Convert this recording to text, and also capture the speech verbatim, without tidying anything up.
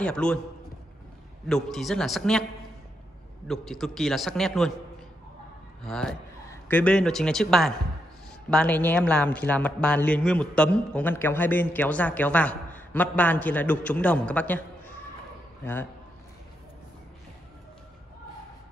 Đẹp luôn. Đục thì rất là sắc nét, đục thì cực kỳ là sắc nét luôn. Đấy. Kế bên đó chính là chiếc bàn. Bàn này nhà em làm thì là mặt bàn liền nguyên một tấm, có ngăn kéo hai bên kéo ra kéo vào. Mặt bàn thì là đục chống đồng các bác nhé. Đấy.